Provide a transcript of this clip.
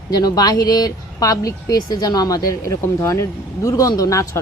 যেন বাহিরের পাবলিক প্লেসে যেন আমাদের এরকম ধরনের দুর্গন্ধ না ছড়ায়।